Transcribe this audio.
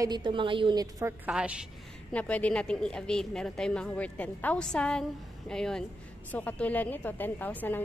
Dito mga unit for cash na pwede nating i-avail. Meron tayong mga worth 10,000. Ayun. So, katulad nito, 10,000 ang